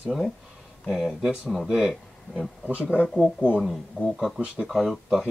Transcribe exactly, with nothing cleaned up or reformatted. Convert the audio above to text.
よね。えー、ですので、越谷高校に合格して通った。